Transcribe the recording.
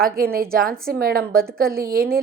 ಹಾಗೇನೆ ಝಾನ್ಸಿ ಮೇಡಮ್ ಬದುಕಲ್ಲಿ ಏನೆಲ್ಲ.